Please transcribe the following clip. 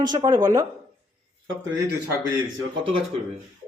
করে বলো? সব তো এই তো শাক বেরিয়ে দিচ্ছি, এবার কত কাজ করবে?